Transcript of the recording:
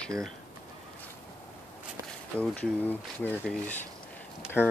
Here. Goji berries.